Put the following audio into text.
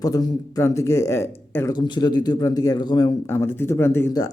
প্রথম প্রান্তিকে একরকম ছিল, দ্বিতীয় প্রান্তিকে একরকম এবং আমাদের তৃতীয় প্রান্তে কিন্তু।